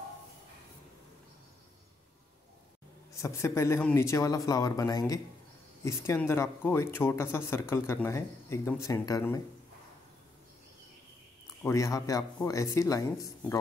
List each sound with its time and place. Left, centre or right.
3.1 s speech: centre
11.6 s speech: centre